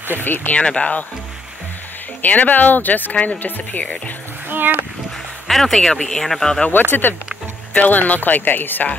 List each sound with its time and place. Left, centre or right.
0.2 s speech: left
0.5 s speech: left
2.2 s speech: left
4.5 s a sound: right
5.5 s speech: centre
5.8 s speech: centre
6.7 s speech: left
7.7 s speech: left